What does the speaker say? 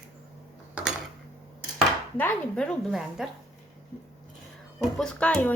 Далі беру блендер, опускаю.